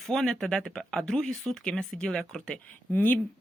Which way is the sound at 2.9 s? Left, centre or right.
Left.